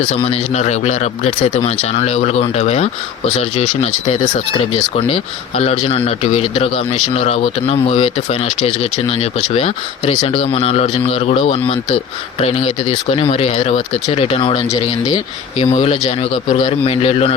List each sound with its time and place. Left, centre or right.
0.1 s speech: left
15.5 s speech: left